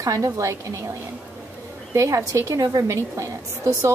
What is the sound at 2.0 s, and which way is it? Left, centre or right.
A woman's voice, right.